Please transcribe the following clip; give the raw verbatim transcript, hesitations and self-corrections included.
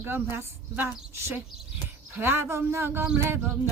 Raz, dwa, trzy. Prawą nogą, lewą.